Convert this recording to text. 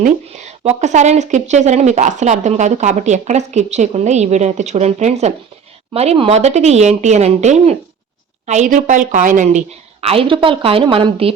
ఒక్కసారైనా స్కిప్ చేశారంటే మీకు అస్సలు అర్థం కాదు. కాబట్టి ఎక్కడ స్కిప్ చేయకుండా ఈ వీడియో అయితే చూడండి ఫ్రెండ్స్. మరి మొదటిది ఏంటి అని అంటే 5 రూపాయల కాయిన్ అండి. 5 రూపాయల కాయిన్ మనం.